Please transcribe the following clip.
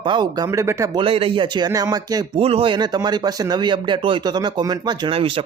ભાવ ગામડે બેઠા બોલાઈ રહ્યા છે અને આમાં ક્યાંય ભૂલ હોય અને તમારી પાસે નવી અપડેટ હોય તો તમે કોમેન્ટમાં જણાવી શકો.